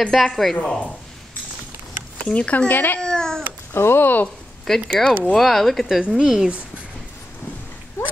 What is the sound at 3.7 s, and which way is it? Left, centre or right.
Speech, left.